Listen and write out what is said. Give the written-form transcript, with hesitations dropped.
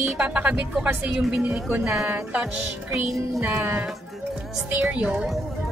Ipapakabit ko kasi yung binili ko na touchscreen na stereo.